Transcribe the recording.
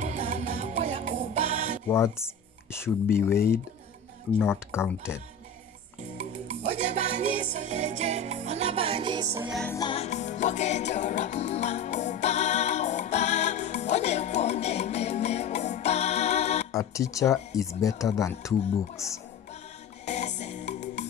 Na-akpọ ya ụba. Words should be weighed, not counted. Ojebe anyị so ya eje, ọ naba anyị so ya na nwoke dị ọra mma, ụba ụba, ọ na-ekwu ọ na-eme eme ụba. A teacher is better than two books. Eze.